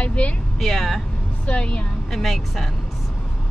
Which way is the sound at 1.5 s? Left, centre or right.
Left.